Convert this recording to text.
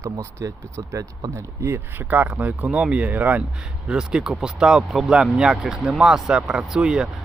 Тому стоять 505 панелі. І шикарна економія, і реально. Вже скільки поставив, проблем ніяких нема, все працює.